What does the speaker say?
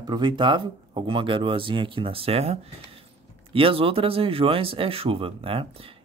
Aproveitável, alguma garoazinha aqui na serra. E as outras regiões é chuva, né?